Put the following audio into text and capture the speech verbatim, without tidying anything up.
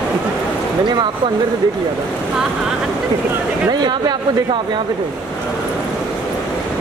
मैंने आपको अंदर से देख लिया था। हाँ हाँ, अंदर से नहीं, यहाँ पे आपको देखा, आप यहाँ पे थे।